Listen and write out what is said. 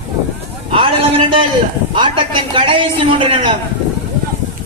ஆடுகளம் இரண்டில் ஆட்டத்தின் கடைசி 3 நிமிடம்.